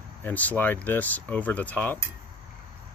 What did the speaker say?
And slide this over the top.